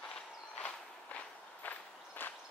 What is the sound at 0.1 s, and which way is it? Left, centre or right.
Walk, centre.